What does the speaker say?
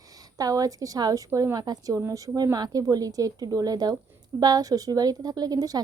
তাও আজকে সাহস করে মাখাচ্ছি। অন্য সময় মাকে বলি যে একটু ডলে দাও, বা শ্বশুরবাড়িতে থাকলে কিন্তু।